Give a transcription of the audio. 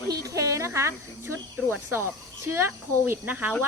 ATK นะคะ ชุดตรวจสอบเชื้อโควิดนะคะว่า